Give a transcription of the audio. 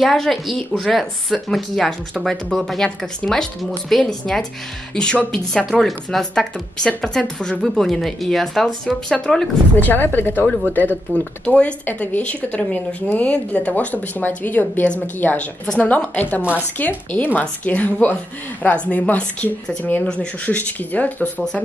И уже с макияжем, чтобы это было понятно, как снимать, чтобы мы успели снять еще 50 роликов. У нас так-то 50% уже выполнено, и осталось всего 50 роликов. Сначала я подготовлю вот этот пункт. То есть это вещи, которые мне нужны для того, чтобы снимать видео без макияжа. В основном это маски и маски. Вот, разные маски. Кстати, мне нужно еще шишечки сделать, а то с волосами.